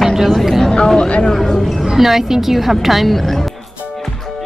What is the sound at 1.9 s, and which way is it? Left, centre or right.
A woman's voice, centre.